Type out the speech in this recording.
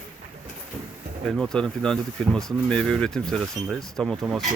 Elma Tarım Fidancılık firmasının meyve üretim serasındayız. Tam otomasyon.